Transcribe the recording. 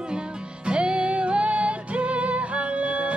ነው። እወድሃለሁ።